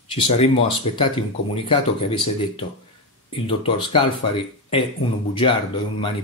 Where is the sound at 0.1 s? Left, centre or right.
Centre.